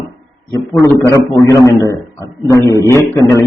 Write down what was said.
எப்பொழுது பெறப்போகிறோம் என்ற அந்த ஏக்க நிலை.